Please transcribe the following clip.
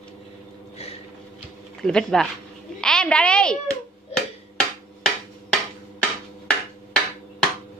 Là vất vả. Em ra đi.